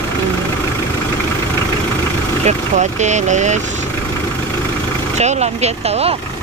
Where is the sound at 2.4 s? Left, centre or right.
Right.